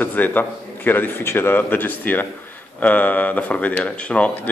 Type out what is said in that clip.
Z, che era difficile da gestire, da far vedere. Ci sono